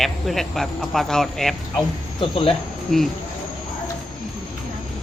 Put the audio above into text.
บเพื่อแรกปลาทอดแอบ เอาสดๆเลย อืม